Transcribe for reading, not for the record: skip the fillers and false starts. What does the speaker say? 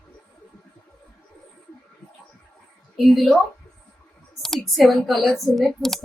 ఇందులో 6-7 కలర్స్ ఉన్నాయి. ఫస్ట్.